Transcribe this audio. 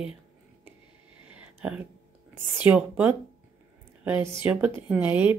Сиёҳ буд ва сиёҳ буд, инаи.